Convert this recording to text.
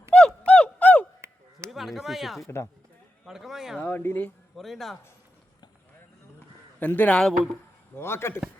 കേട്ടാ. വണ്ടിയില് എന്തിനാണ് പോയി നോക്കട്ടെ.